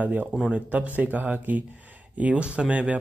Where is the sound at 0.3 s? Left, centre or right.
Centre.